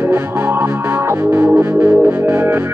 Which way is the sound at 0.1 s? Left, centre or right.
Right.